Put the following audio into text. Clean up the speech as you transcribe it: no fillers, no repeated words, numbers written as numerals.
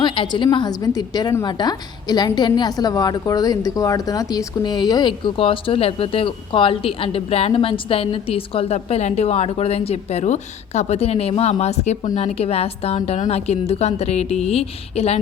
Actually మా husband తిట్టారనమాట, ఇలాంటివన్నీ అసలు వాడకూడదు, ఎందుకు వాడుతున్నావు, తీసుకునేయో ఎక్కువ కాస్ట్ లేకపోతే క్వాలిటీ అంటే బ్రాండ్ మంచిదైనా తీసుకోవాలి తప్ప ఇలాంటివి వాడకూడదు అని చెప్పారు. కాకపోతే నేనేమో అమాసకి పుణ్యానికి వేస్తూ ఉంటాను, నాకు ఎందుకు అంత రేటు ఇలాంటి.